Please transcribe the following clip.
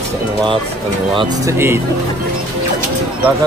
And lots and lots to eat.